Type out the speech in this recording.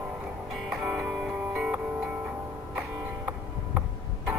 (no speech)